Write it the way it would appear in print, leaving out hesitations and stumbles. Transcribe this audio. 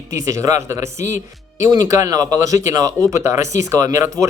Тысяч граждан России и уникального положительного опыта российского миротворчества.